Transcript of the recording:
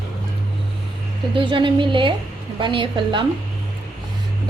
তো দুজনে মিলে বানিয়ে ফেললাম।